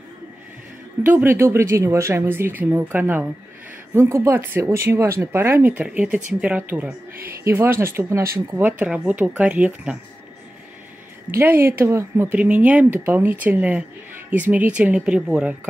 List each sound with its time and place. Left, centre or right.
1.0 s speech: right
7.4 s speech: right
8.6 s speech: centre
11.4 s speech: right
12.3 s speech: centre